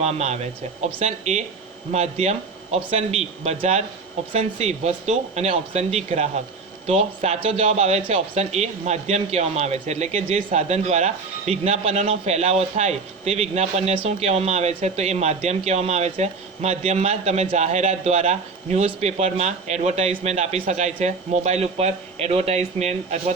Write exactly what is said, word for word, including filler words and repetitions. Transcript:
આવે છે? Option A માધ્યમ, ઓપ્શન બી બજાર, ઓપ્શન સી વસ્તુ અને ઓપ્શન ડી ગ્રાહક. તો સાચો જવાબ આવે છે ઓપ્શન એ માધ્યમ કહેવામાં આવે છે. એટલે કે જે સાધન દ્વારા વિજ્ઞાપનોનો ફેલાવો થાય તે વિજ્ઞાપનને શું કહેવામાં આવે છે? તો એ માધ્યમ કહેવામાં આવે છે. માધ્યમમાં તમે જાહેરાત દ્વારા ન્યૂઝપેપરમાં એડવર્ટાઇઝમેન્ટ આપી શકાય છે, મોબાઈલ ઉપર એડવર્ટાઇઝમેન્ટ અથવા.